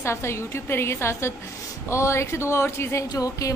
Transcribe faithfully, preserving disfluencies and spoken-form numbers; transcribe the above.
साथ साथ यूट्यूब पे रहिए साथ साथ, और एक से दो और चीज़ें जो कि।